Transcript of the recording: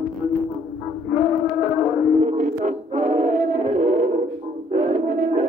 (no speech)